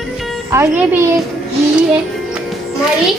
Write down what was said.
आगे भी एक है हमारी।